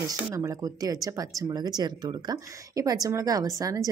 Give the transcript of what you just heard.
ശേഷം നമ്മൾ കൊത്തി വെച്ച പച്ചമുളക് ചേർത്ത് കൊടുക്കുക. ഈ പച്ചമുളക് അവസാനം